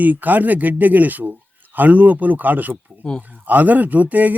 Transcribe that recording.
ಈ ಕಾಡಿನ ಗೆಡ್ಡೆ ಗೆಣಸು, ಹಣ್ಣು ಹಪ್ಪಲು, ಕಾಡು ಸೊಪ್ಪು, ಅದರ ಜೊತೆಗೆ.